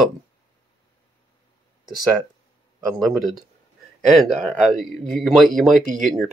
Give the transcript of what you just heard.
The set Unlimited. And you might be getting your